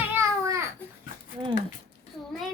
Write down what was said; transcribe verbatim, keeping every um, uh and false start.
เอาอ่ะ อืม ไม่